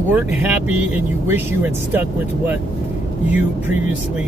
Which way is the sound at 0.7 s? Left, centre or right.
Centre.